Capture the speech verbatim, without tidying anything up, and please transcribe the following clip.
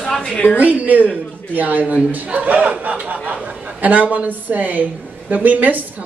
Renewed the island. And I want to say that we missed coming.